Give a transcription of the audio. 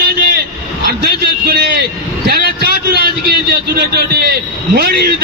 అర్థం చేసుకుని తెరచాటు రాజకీయం చేస్తున్నటువంటి మోడీ.